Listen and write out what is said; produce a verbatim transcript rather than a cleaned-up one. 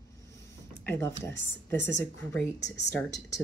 I love this. This is a great start to